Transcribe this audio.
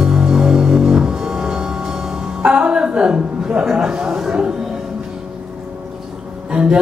All of them. And